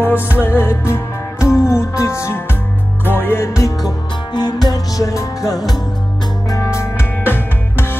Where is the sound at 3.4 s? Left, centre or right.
Left.